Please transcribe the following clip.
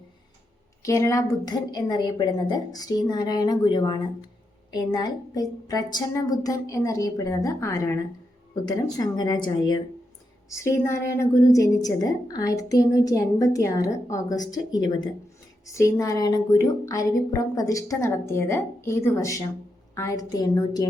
കേരള ബുദ്ധൻ എന്നറിയപ്പെടുന്നത് ശ്രീനാരായണ ഗുരുവാണ്. എന്നാൽ പ്രച്ഛന്ന ബുദ്ധൻ എന്നറിയപ്പെടുന്നത് ആരാണ്? ഉത്തരം ശങ്കരാചാര്യർ. ശ്രീനാരായണ ഗുരു ജനിച്ചത് 1856 ഓഗസ്റ്റ് 20. ശ്രീനാരായണ ഗുരു അരുവിപ്പുറം പ്രതിഷ്ഠ നടത്തിയത് ഏതു വർഷം? 1800.